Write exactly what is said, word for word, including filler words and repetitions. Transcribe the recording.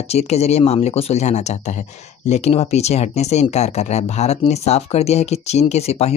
बातचीत के जरिए मामले को सुलझाना चाहता है, लेकिन वह पीछे हटने से इनकार कर रहा है। भारत ने साफ कर दिया है कि चीन के सिपाहियों।